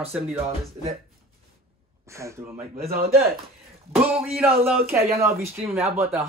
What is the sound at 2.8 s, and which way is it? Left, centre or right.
Speech, right.